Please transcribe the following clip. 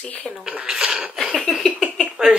Oxígeno.